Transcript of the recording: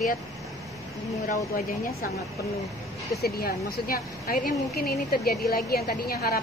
Lihat raut wajahnya sangat penuh kesedihan. Maksudnya akhirnya mungkin ini terjadi lagi yang tadinya.